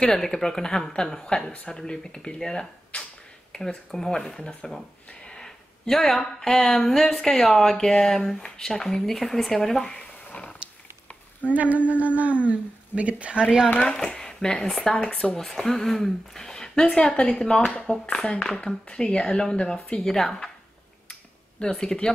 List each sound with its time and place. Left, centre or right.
0.0 s speech: centre
1.4 s speech: left
1.7 s speech: centre
11.5 s speech: right
13.9 s speech: centre
15.3 s speech: centre
21.1 s a sound: centre